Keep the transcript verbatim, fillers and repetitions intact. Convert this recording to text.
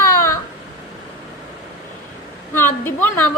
হাত দিব না।